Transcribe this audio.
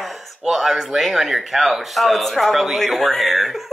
Well, I was laying on your couch, so it's probably your hair.